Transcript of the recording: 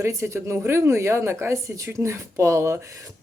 31 гривну я на касі чуть не впала.